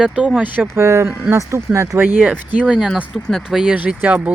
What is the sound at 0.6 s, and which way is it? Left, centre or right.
Speech, right.